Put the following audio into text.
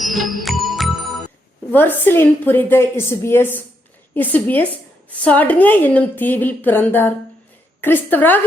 வர்சிலின் புனித இசுபியஸ் சார்டினியா என்னும் தீவில் பிறந்தார். கிறிஸ்தவராக